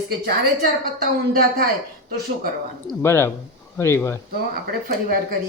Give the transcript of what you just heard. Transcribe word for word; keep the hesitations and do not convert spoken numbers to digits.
કે ચારે ચાર પત્તા ઊંધા થાય તો શું કરવાનું? બરાબર, ફરી વાર. તો આપણે ફરીવાર કરીએ.